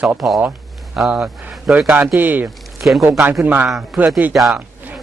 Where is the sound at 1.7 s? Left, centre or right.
Right.